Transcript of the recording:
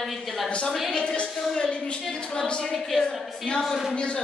De la Înseamnă că noi trebuie să stăm liniștiți la biserică, ne apără Dumnezeu.